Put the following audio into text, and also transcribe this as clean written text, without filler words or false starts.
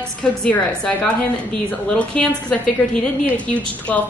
Coke Zero. So I got him these little cans because I figured he didn't need a huge 12